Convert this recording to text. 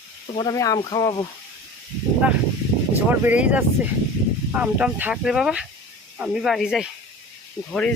তোমার আমি আম খাওয়াবো না, ঝড় বেড়েই যাচ্ছে। আম টাম থাকলে বাবা আমি বাড়ি যাই, ঘরে।